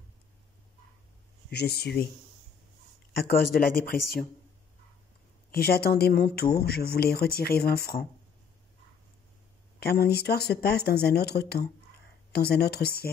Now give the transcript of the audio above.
Je suais, à cause de la dépression. Et j'attendais mon tour, je voulais retirer 20 francs. Car mon histoire se passe dans un autre temps, dans un autre siècle.